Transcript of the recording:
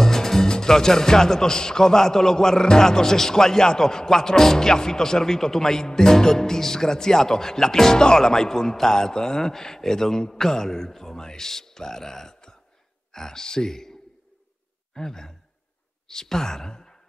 T'ho cercato, t'ho scovato, l'ho guardato, sei squagliato, quattro schiaffi t'ho servito, tu m'hai detto disgraziato, la pistola m'hai puntata, eh? Ed un colpo m'hai sparato. Ah sì? Eh beh, spara.